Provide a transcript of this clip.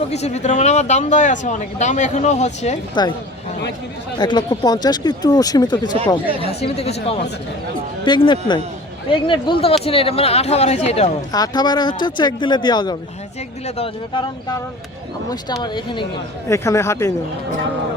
কিছুর ভিতরে মানে আমার দাম দেওয়া আছে, অনেক দাম এখনো হচ্ছে। তাই 1,50,000 কি একটু সীমিত কিছু কম? হ্যাঁ, সীমিত কিছু কম আছে। প্রেগনেন্ট নাই? প্রেগনেন্ট বলতে পারছি না, এটা মানে আঠা বার হয়েছে এটাও। আঠা বারা হচ্ছে, চেক দিলে দেওয়া যাবে। হ্যাঁ, চেক দিলে দেওয়া যাবে, কারণ কারণ মহিষটা আমার এখানে কিনা। এখানে হাটেই নেওয়া।